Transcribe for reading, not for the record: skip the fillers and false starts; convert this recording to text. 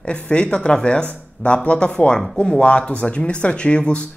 é feita através da plataforma, como atos administrativos,